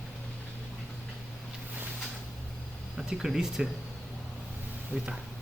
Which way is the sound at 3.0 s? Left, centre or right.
Centre.